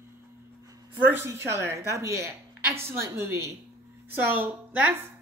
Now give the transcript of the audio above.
Versus each other. That'd be an excellent movie. So that's